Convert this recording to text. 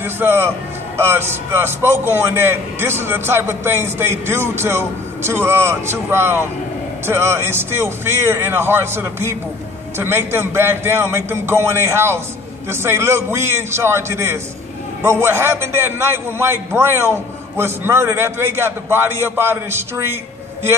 Just spoke on that this is the type of things they do to instill fear in the hearts of the people, to make them back down, make them go in their house, to say, look, we in charge of this. But what happened that night when Mike Brown was murdered, after they got the body up out of the street,